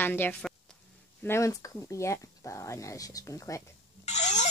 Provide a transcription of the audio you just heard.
There for No one's caught me yet, but I know it's just been quick.